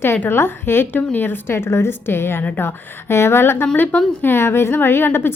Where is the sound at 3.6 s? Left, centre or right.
Left.